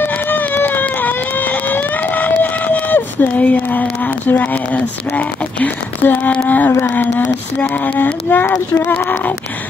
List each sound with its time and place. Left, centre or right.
0.0 s run: left
4.3 s music: left
6.7 s music: left